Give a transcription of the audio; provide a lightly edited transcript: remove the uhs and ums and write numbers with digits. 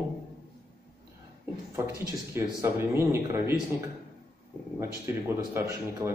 Фактически современник, ровесник, на 4 года старше Николая.